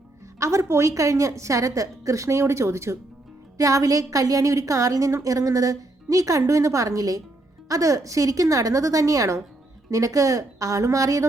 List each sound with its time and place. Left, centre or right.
0.3 s a woman's voice: right
3.6 s a woman's voice: right
6.5 s a woman's voice: right
9.9 s a woman's voice: right